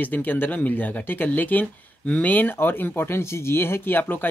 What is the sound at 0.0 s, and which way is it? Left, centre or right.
Speech, left.